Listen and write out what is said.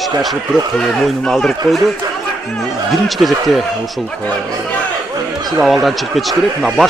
Ишке ашырып, бирок мойнун алдырып койду. Биринчи кезекте ушул абалдан чыгып кетиш керек. Мына баш.